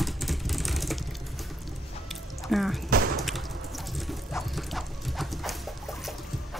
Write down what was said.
Ah.